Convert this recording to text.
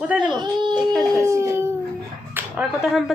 কোথায় দেবো? আর কোথায় হাম?